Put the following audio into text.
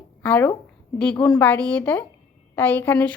আরও দ্বিগুণ বাড়িয়ে দেয়। তাই এখানে।